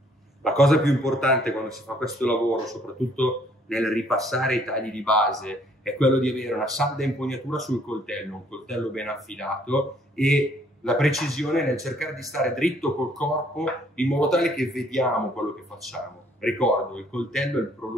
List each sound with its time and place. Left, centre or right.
0.4 s speech: centre